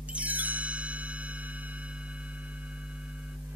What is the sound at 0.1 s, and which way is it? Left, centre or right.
Music, right.